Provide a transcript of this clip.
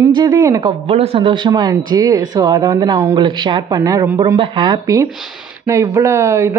செஞ்சது எனக்கு அவ்வளோ சந்தோஷமாக இருந்துச்சு. ஸோ அதை வந்து நான் உங்களுக்கு ஷேர் பண்ணேன். ரொம்ப ரொம்ப ஹாப்பி. நான் இவ்வளோ இதை.